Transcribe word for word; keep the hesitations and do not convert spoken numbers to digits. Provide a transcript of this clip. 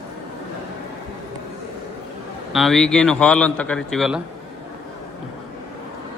ನಾವೀಗೇನು ಹಾಲ್ ಅಂತ ಕರಿತೀವಲ್ಲ.